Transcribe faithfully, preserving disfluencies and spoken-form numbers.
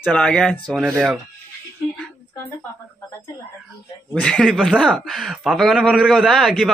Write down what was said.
चला गया, सोने दे अब। उसका तो पापा को पता चला था। मुझे नहीं पता, पापा को फोन करके बताया कि।